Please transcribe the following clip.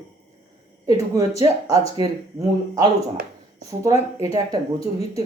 এটুকু হচ্ছে আজকের মূল আলোচনা। সুতরাং এটা একটা গোচর ভিত্তিক।